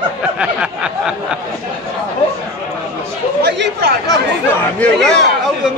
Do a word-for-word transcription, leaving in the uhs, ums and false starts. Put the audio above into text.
Are you right? Come on, you're right.